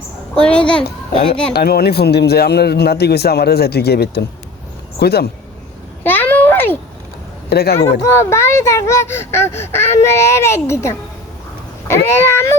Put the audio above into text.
করে দেন, করে দেন। আমি অনেক ফোন দিম যে আপনার নাতি কইছে আমারে যাই তুই গিয়ে বেরতাম কইতাম। রামু বাড়ি। এটা কাকু বাড়ি? বাড়ি থাকলে আমরা এবার দিতাম। রামু।